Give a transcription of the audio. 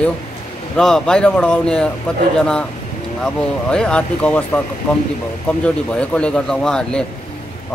र बाहिरबाट आउने कतिजना अब है आर्थिक अवस्था कमजोरी भएकोले गर्दा उहाँहरूले।